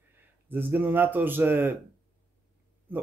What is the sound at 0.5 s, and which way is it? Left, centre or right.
Speech, right.